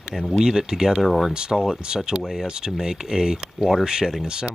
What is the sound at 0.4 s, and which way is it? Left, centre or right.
Speech, centre.